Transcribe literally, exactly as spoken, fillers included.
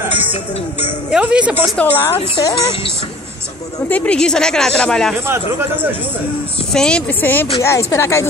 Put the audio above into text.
Eu vi, você postou lá, você não tem preguiça, né, cara, trabalhar. Quem madruga, Deus ajuda. Sempre, sempre. É, esperar cair do